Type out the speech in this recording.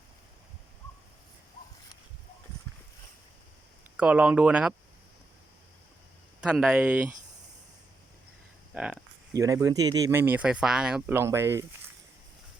ก็ลองดูนะครับ ท่านใด อยู่ในพื้นที่ที่ไม่มีไฟฟ้านะครับ ลองไป